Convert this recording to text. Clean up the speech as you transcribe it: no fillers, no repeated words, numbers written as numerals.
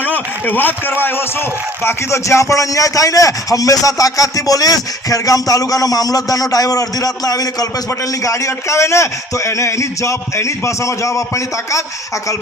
એ વાત કરવા આવ્યો છું. બાકી તો જ્યાં પણ અન્યાય થાય ને, હંમેશા તાકાતથી બોલીશ. ખેરગામ તાલુકાનો મામલતદારનો ડ્રાઈવર અડધી રાતના આવીને કલ્પેશ પટેલની ગાડી અટકાવે ને, તો એને એની જ ભાષામાં જવાબ આપવાની તાકાત આ.